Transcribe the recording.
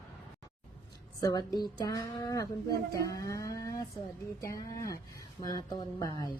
สวัสดีจ้าเพื่อนๆจ้า สวัสดีจ้า มาตอนบ่าย